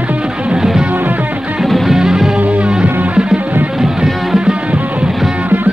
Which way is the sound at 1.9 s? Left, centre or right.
Centre.